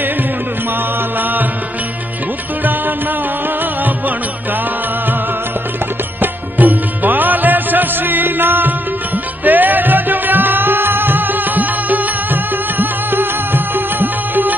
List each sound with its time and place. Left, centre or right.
6.2 s music: right